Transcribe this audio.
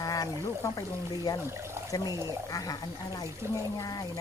านลูกต้องไปโรงเรียน จะมีอาหารอะไรที่ง่ายๆ